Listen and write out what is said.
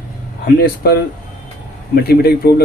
हमने इस पर मल्टीमीटर की प्रोब।